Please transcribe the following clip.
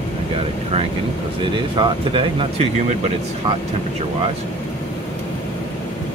I got it cranking because it is hot today. Not too humid, but it's hot temperature-wise.